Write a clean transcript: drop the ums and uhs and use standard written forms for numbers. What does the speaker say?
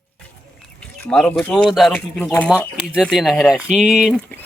મારો બેટો દારૂ પીપીને ગોમમાં ઇજ્જત નહીં રાખી.